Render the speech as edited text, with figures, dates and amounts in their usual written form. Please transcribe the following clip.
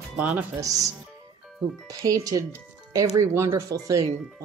Bonifas, who painted every wonderful thing.